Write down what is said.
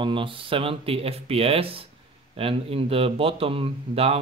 On 70 FPS, and in the bottom down.